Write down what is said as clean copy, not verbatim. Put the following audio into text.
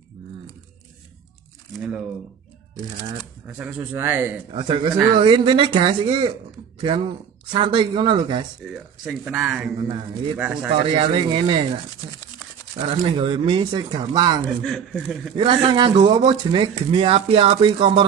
Ini lho. Lihat. Rasa kesusu ae. Aja kesusu intine guys, iki dengan santai ngono lho guys. Iya, sing tenang. Sing tenang. Iki tutoriale ngene. Carane gawe mie sing gampang. Iki rasa nganggo apa jenenge geni api-api kompor.